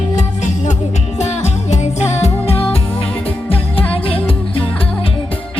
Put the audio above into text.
ลาสักหน่อยสาวใหญ่สาวน้อยจงอย่ายิ้มให้